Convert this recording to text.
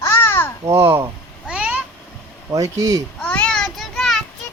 অ। অ। ওই কি?